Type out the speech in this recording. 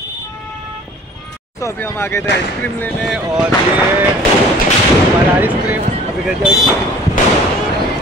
तो अभी हम आ गए थे आइसक्रीम लेने और ये हमारा आइसक्रीम अभी घर जाएगी।